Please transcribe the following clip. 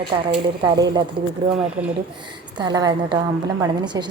തറയിലൊരു തലയില്ലാത്തൊരു വിഗ്രഹമായിട്ടിരുന്നൊരു സ്ഥലമായിരുന്നു കേട്ടോ. അമ്പലം പണിതിന് ശേഷം.